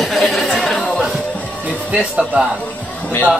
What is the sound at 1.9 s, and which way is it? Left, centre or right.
Speech, centre.